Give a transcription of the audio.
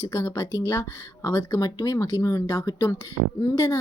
வச்சிருக்காங்க பார்த்தீங்களா? அவருக்கு மட்டுமே மகிமை உண்டாகட்டும். இந்த